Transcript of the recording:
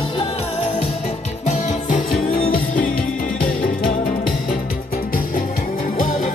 Fly to the speeding time.